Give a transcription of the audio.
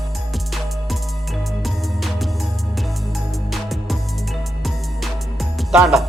താണ്ട.